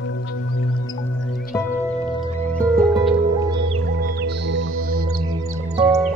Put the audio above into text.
(no speech)